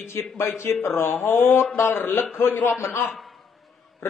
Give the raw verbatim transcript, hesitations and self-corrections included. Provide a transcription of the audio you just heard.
ជាតិ បីជាតិ រហូតដល់រលឹកឃើញរាប់មិនអស់។